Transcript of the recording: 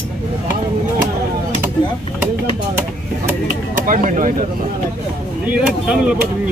Appointment வாங்கிட்டு. நீங்கள் தான் சேனலில் பார்த்துருக்கீங்க.